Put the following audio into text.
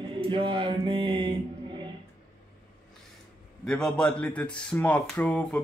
Jag är ni. Det var bara ett litet smakprov på.